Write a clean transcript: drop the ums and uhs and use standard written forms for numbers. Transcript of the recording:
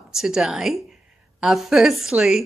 Today. Firstly,